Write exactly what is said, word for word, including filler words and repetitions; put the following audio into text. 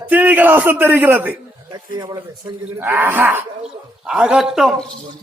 லட்சுமி கலாசம் தெரிகிறது. ஆஹா, ஆகட்டும்.